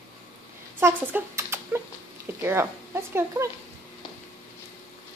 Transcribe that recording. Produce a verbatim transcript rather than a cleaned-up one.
Socks, let's go. Come on. Good girl. Let's go. Come on.